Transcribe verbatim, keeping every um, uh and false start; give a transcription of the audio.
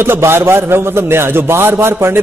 मतलब बार बार, नव मतलब नया, जो बार बार पढ़ने।